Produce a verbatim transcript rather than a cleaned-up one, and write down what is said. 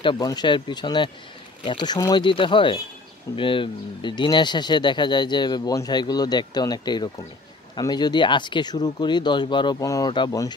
একটা বনসাইয়ের পিছনে এত সময় দিতে হয়, দিনের শেষে দেখা যায় যে বনসাইগুলো দেখতে অনেকটা এরকমই। আমি যদি আজকে শুরু করি দশ বারো পনেরোটা বনসাই।